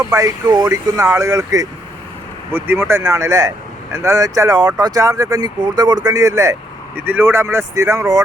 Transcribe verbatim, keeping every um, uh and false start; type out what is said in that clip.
Bike ഓടിക്കുന്ന ആളുകൾക്ക് ബുദ്ധിമുട്ട് തന്നെയാണ് അല്ലേ? എന്താണെന്ന് വെച്ചാൽ ഓട്ടോ ചാർജൊക്കെ ഇനി കൂടുതൽ കൊടുക്കേണ്ടി വരില്ലേ? ഇതിലൂടെ നമ്മളെ സ്ഥിരം റോഡ്.